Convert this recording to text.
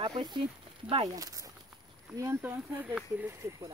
Ah, pues sí, vaya. Y entonces decirles que por